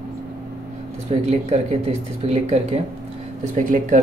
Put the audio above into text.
तो इस पर क्लिक करके, तो इस पर क्लिक करके, तो इस पर क्लिक कर।